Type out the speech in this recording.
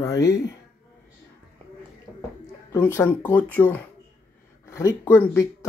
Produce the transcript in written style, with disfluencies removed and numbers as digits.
Ahí. Un sancocho rico en vitamina.